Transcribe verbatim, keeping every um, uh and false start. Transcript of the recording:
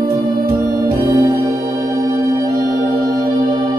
(no speech)